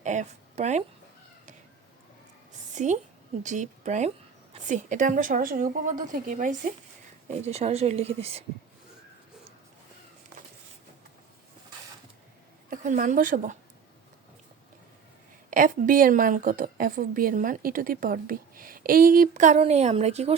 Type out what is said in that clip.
F prime C G prime C. এটা আমরা সরাসরি উপপাদ্য থেকে পাইছি, এই যে সরাসরি লিখে দিচ্ছি। এখন মান বসাবো। এফ বি এর মান কত? F of B এর মান e to the power b। এই কারণে আমরা কি করছি?